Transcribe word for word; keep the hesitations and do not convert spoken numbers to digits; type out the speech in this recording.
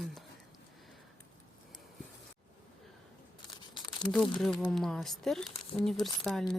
Добриво Мастер універсальне.